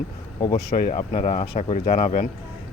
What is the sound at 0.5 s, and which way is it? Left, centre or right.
Speech, left.